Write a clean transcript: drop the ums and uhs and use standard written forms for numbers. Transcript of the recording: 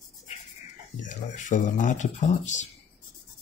Yellow for the larger parts.